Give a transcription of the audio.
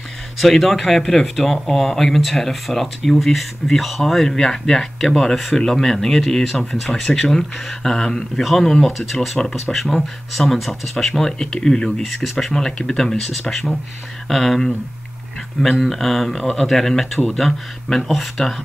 Så i dag har jeg prøvd å argumentere for at jo, vi er ikke bare fulle av meninger i samfunnsfagseksjonen. Vi har noen måter til å svare på spørsmål, sammensatte spørsmål, ikke ulogiske spørsmål, ikke bedømmelsesspørsmål. Og det er en metode, men ofte.